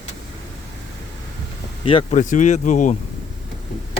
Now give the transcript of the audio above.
Як працює двигун?